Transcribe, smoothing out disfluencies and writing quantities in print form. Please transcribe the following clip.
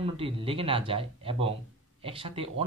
লেগে না যায় এবং একসাথে।